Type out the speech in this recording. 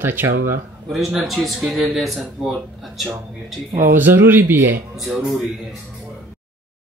अच्छा होगा। ओरिजिनल चीज़ के लिए लाइसेंस बहुत अच्छा होंगे, ठीक है, और ज़रूरी भी है। ज़रूरी है।